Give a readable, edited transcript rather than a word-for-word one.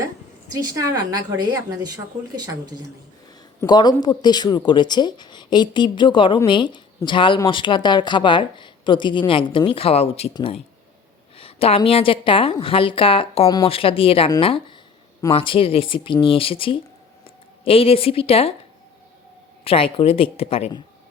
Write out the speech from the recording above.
তৃষ্ণা রান্নাঘরে আপনাদের সকলকে স্বাগত জানাই। গরম পড়তে শুরু করেছে। এই তীব্র গরমে ঝাল মশলাদার খাবার প্রতিদিন একদমই খাওয়া উচিত নয়। তো আমি আজ একটা হালকা কম মশলা দিয়ে রান্না মাছের রেসিপি নিয়ে এসেছি। এই রেসিপিটা ট্রাই করে দেখতে পারেন।